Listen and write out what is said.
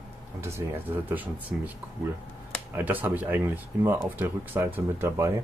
Und deswegen ist das schon ziemlich cool. Das habe ich eigentlich immer auf der Rückseite mit dabei.